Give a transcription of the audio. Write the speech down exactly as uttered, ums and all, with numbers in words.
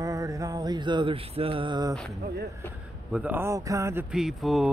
And all these other stuff. And oh, yeah. With all kinds of people.